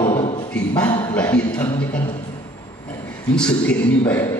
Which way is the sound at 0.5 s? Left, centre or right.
Centre.